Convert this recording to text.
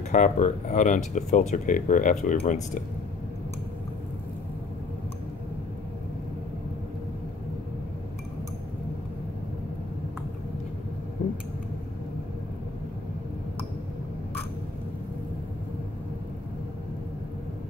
Copper out onto the filter paper after we've rinsed it.